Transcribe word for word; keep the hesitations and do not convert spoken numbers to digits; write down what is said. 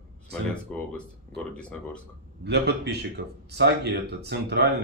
Смоленская область, город Десногорск. Для подписчиков, ЦАГИ — это Центральный